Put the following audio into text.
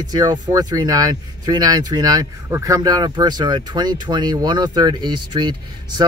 439-3939, or come down in person at 2020 103rd A Street,